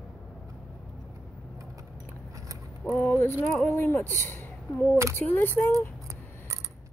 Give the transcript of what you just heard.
Well, there's not really much more to this thing.